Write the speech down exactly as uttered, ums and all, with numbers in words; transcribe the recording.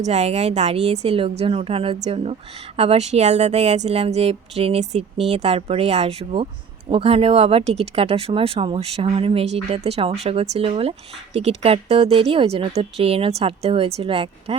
জায়গায় দাঁড়িয়েছে লোকজন ওঠানোর জন্য। আবার শিয়ালদাতে গেছিলাম যে ট্রেনে সিট নিয়ে তারপরেই আসবো, ওখানেও আবার টিকিট কাটার সময় সমস্যা, মানে মেশিনটাতে সমস্যা করছিলো বলে টিকিট কাটতেও দেরি, ওই জন্য তো ট্রেনও ছাড়তে হয়েছিল একটা।